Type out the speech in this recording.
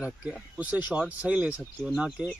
रख के उससे शॉट सही ले सकते हो, ना कि